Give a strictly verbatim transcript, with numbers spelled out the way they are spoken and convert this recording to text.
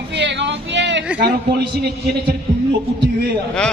Piye ngomong piye? Karo polisi nih kene cari buluku dhewe ya.